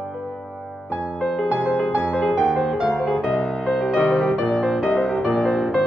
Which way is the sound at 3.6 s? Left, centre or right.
Centre.